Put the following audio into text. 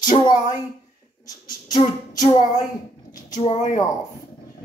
Dry, dry, dry off.